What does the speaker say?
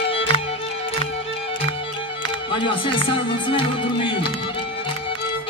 Voglio a stessa non si mette a dormire.